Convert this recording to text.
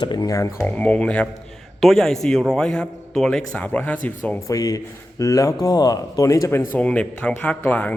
จะเป็นงานของมงนะครับ ตัวใหญ่ 400 ครับ ตัวเล็ก 350 ส่งฟรี แล้วก็ตัวนี้จะเป็นทรงเหน็บทางภาคกลาง